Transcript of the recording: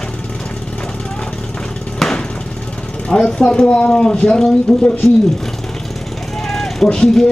A je odstartováno, Žarnovík útočí. Košík je.